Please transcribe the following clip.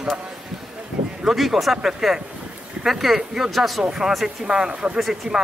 Lo dico, sa perché? Perché io già so, fra una settimana, fra 2 settimane,